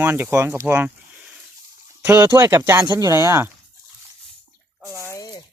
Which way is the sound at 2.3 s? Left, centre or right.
Right.